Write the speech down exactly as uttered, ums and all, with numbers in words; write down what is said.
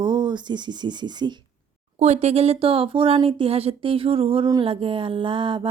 C C C C C. কইতে গেলে তো পুরাণ ইতিহাসের শুরু হরুন লাগে আল্লাহ।